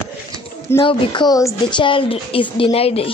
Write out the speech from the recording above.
No, because the child is denied.